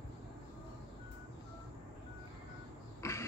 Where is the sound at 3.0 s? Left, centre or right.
Centre.